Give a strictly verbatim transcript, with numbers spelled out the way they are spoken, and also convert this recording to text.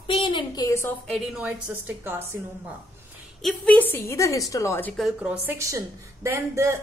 Pain in case of adenoid cystic carcinoma. If we see the histological cross section, then the